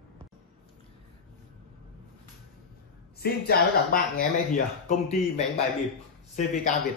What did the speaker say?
Xin chào tất cả các bạn, ngày hôm nay thì công ty máy bài bịp CVK Việt.